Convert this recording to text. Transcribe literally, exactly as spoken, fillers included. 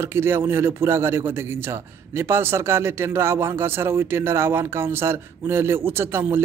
प्रक्रिया उनीहरूले पुरा गरेको देखिन्छ। नेपाल सरकारले टेन्डर आह्वान गर्छ र उही टेन्डर आह्वानका अनुसार उनीहरूले उच्चतम मूल्य।